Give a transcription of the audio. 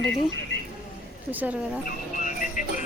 ఇది చూసారు కదా.